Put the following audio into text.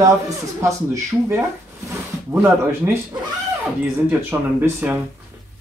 Darf, ist das passende Schuhwerk. Wundert euch nicht, die sind jetzt schon ein bisschen